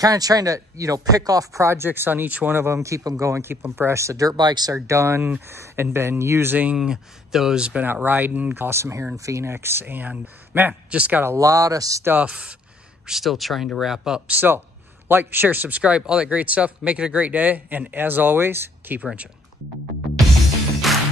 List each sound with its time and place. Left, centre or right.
0.0 s speech: right
1.9 s speech: right
2.7 s speech: right
3.4 s speech: right
4.7 s speech: right
6.8 s speech: centre
7.8 s speech: right
8.5 s speech: right
10.7 s speech: right
11.3 s speech: right
12.2 s speech: centre
13.0 s speech: centre
14.3 s speech: right
20.9 s music: centre